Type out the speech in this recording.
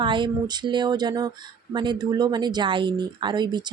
পায়ে মুছলেও যেন মানে ধুলো মানে যায়নি। আর ওই।